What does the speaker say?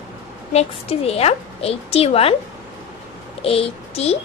Next ചെയ്യാം. 81 80.